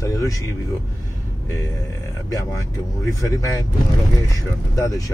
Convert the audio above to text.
Civico, abbiamo anche un riferimento, una location, dateci.